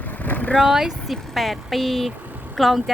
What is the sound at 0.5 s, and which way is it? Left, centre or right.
Speech, centre.